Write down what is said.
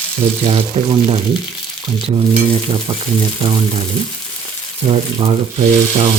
So జాగ్రత్తగా ఉండాలి, కొంచెం నూనె ఎట్లా పక్కన నెడతా ఉండాలి. సో అది బాగా ఫ్రై అవుతూ.